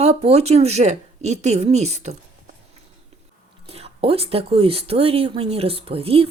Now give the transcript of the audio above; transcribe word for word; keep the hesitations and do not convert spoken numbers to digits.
А потім вже йти в місто. Ось таку історію мені розповів.